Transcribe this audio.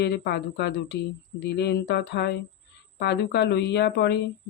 পাদুকা দুটি দিলেন তথায়। পাদুকা লইয়া পরে।